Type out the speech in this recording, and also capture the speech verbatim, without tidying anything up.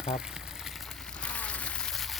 ครับ